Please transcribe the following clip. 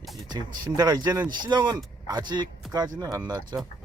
2층 침대가 이제는 신형은 아직까지는 안 나왔죠.